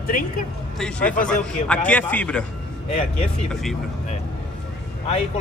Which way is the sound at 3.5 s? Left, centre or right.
Centre.